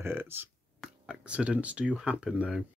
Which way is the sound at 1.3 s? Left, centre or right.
Right.